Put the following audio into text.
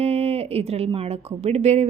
ಇದರಲ್ಲಿ ಮಾಡೋಕ್ಕೆ ಹೋಗಬೇಡಿ, ಬೇರೆ.